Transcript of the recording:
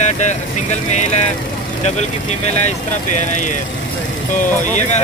Single male है, double की female है, इस तरह पेयर है ये। तो ये मैं।